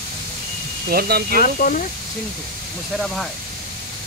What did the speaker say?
তোমার নাম কি হলো? कौन है? सिंटू मुसेरा भाई।